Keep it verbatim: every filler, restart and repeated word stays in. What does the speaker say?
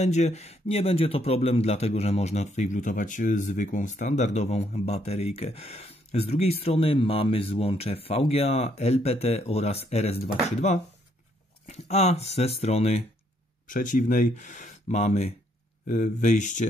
Będzie, nie będzie to problem, dlatego że można tutaj wlutować zwykłą, standardową bateryjkę. Z drugiej strony mamy złącze V G A, L P T oraz R S dwa trzy dwa, a ze strony przeciwnej mamy wyjście.